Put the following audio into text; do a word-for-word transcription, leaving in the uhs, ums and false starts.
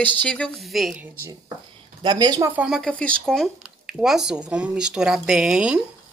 Comestível verde. Da mesma forma que eu fiz com o azul. Vamos misturar bem.